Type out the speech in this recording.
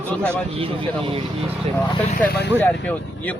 उद्धव साहेबांची शिवसेना होती, अटल साहेबांची RPI होती.